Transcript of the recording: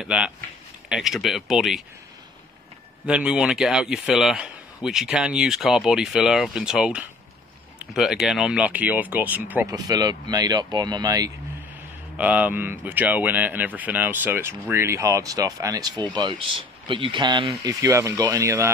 That extra bit of body. Then we want to get out your filler, which you can use car body filler, I've been told. But again, I'm lucky, I've got some proper filler made up by my mate, with gel in it and everything else, so it's really hard stuff, and it's for boats. But you can, if you haven't got any of that,